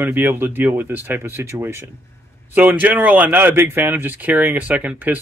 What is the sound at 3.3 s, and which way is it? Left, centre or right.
Speech, right.